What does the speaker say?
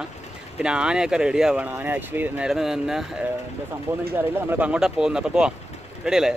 പിന്നെ ആനയൊക്കെ റെഡി ആവുകയാണ്. ആന ആക്ച്വലി നിരന്ന് നിന്ന് എന്താ സംഭവം എന്ന് എനിക്കറിയില്ല. നമ്മളിപ്പോൾ അങ്ങോട്ടാണ് പോകുന്നത്. അപ്പോൾ പോവാം, റെഡിയല്ലേ?